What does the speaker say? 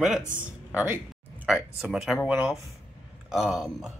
Minutes. All right. All right, so my timer went off.